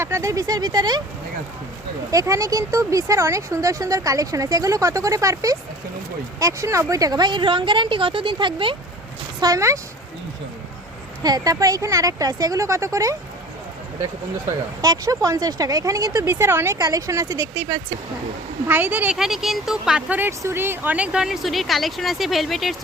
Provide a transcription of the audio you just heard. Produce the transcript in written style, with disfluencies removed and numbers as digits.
আপনাদের বিছের ভিতরে এখানে কিন্তু বিছের অনেক সুন্দর সুন্দর কালেকশন আছে। এগুলো কত করে পার পিস? 190 টাকা। ভাই, এর রং গ্যারান্টি কতদিন থাকবে? 6 মাস? হ্যাঁ। তারপর এখানে আরেকটা আছে, এগুলো কত করে? এটা 150 টাকা। 150 টাকা। এখানে কিন্তু বিছের অনেক কালেকশন আছে, দেখতেই পাচ্ছেন। ভাইদের এখানে কিন্তু পাথরের চুড়ি, অনেক ধরনের চুড়ির কালেকশন আছে, ভেলভেটের।